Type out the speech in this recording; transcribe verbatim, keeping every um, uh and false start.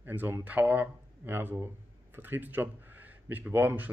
in so einem Tower, ja, so Vertriebsjob, mich beworben, schon.